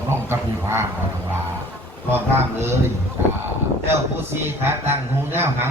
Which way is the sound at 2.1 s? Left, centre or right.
Right.